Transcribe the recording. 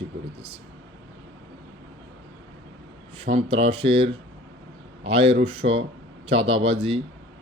করিতেছে। সন্ত্রাসের আয়ের উৎস চাঁদাবাজি।